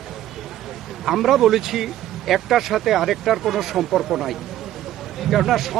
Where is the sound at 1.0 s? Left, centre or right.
Centre.